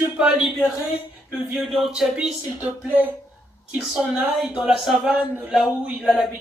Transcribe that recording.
Pas libérer le vieux lion Tchabi, s'il te plaît, qu'il s'en aille dans la savane, là où il a l'habitude.